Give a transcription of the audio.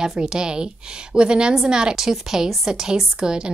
every day, with an enzymatic toothpaste that tastes good and